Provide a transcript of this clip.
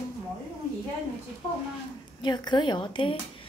Giờ cứ nhỏ thế.